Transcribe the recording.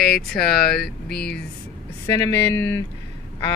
To these cinnamon.